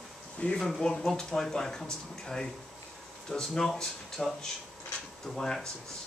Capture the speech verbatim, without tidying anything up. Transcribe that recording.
Even one multiplied by a constant k does not touch the y-axis.